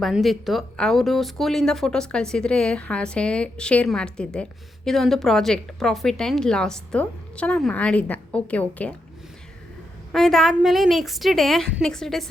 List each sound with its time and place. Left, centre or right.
0.0 s speech: centre
10.1 s speech: centre